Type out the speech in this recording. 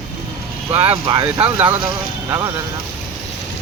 Bye भाई, थांब, दाखव दाखव दाखव जरा, दाखव.